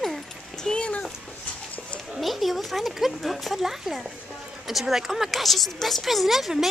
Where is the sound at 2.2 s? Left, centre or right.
Centre.